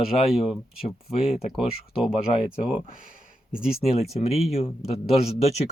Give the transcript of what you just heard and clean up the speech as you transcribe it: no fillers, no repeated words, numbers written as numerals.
Бажаю, щоб ви також, хто бажає цього, здійснили цю мрію, дочекалися.